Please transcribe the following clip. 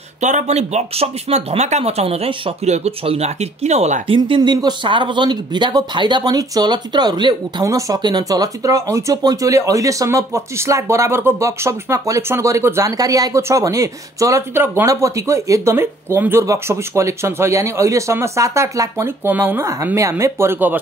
तर पनि बक्स अफिसमा धमाका मचाउन चाहिँ सकिरहेको छैन। आखिर किन होला? 3-3 दिनको सार्वजनिक बिदाको फाइदा पनि चलचित्रहरूले उठाउन सकेनन्। चलचित्र ऐचो पैचोले अहिलेसम्म 25 लाख बराबरको बक्स अफिसमा कलेक्सन गरेको जानकारी आएको छ भने चलचित्र गणपतिको एकदमै कमजोर box office collection छ, यानि अहिलेसम्म 7-8 लाख पनि कमाउन हाम्मे हाम्मे परेको अवस्था।